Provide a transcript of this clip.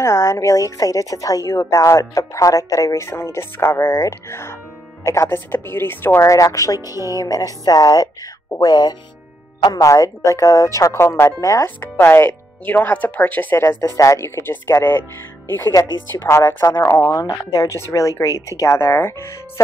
On. Really excited to tell you about a product that I recently discovered. I got this at the beauty store. It actually came in a set with a mud, like a charcoal mud mask, but you don't have to purchase it as the set. You could just get it. You could get these two products on their own. They're just really great together.